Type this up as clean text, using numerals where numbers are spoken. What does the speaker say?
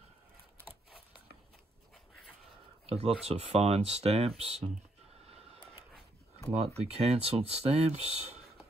With lots of fine stamps and lightly cancelled stamps.